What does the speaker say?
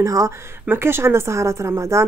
منها ما كاش عندنا سهرات رمضان.